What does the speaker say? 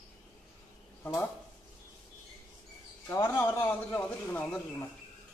Hello, நான் வர்றேன், வந்துட்டு இருக்கேண்ணா.